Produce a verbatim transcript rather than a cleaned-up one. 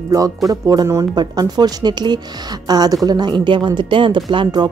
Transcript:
Vlog கூட போடணும்னு. But unfortunately அதுக்குள்ளே நான் இந்தியா வந்துட்டேன். அந்த பிளான் ட்ராப்.